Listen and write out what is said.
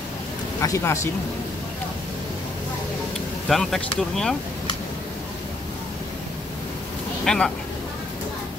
Asin-asin dan teksturnya enak.